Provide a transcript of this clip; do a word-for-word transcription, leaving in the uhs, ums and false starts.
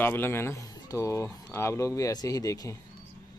Problem है ना, तो आप लोग भी ऐसे ही देखें।